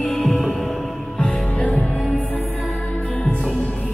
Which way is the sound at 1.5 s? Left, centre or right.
Left.